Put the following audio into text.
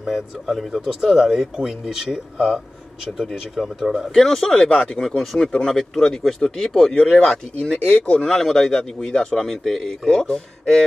Al limite autostradale e 15 a 110 km/h. Che non sono elevati come consumi per una vettura di questo tipo. Li ho rilevati in eco, non ha le modalità di guida, solamente eco.